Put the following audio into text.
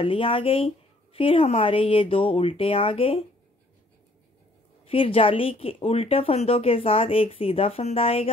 जाली आ गई, फिर हमारे ये दो उल्टे आ गए, फिर जाली के उल्टे फंदों के साथ एक सीधा फंदा आएगा।